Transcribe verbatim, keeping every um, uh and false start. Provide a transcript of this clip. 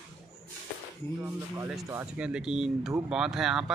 तो हम लोग कॉलेज तो आ चुके हैं, लेकिन धूप बहुत है यहाँ पर।